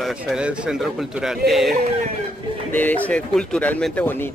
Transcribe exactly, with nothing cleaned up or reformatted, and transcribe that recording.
Ser el centro cultural que debe ser culturalmente bonito.